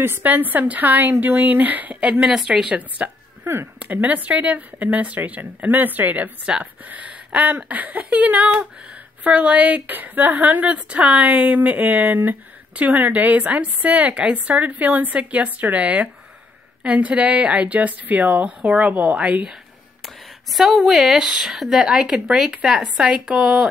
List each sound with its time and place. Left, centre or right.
0.2 s a woman's voice: right
2.0 s speech: right
2.3 s speech: centre
3.0 s speech: right
3.4 s speech: right
3.8 s a woman's voice: right
6.4 s a woman's voice: right
20.5 s speech: centre